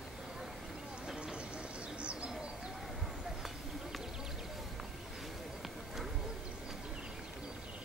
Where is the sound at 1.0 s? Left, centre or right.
Centre.